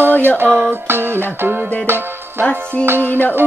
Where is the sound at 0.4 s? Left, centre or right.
Right.